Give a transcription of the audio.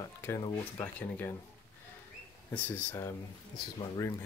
Getting the water back in again. This is my room.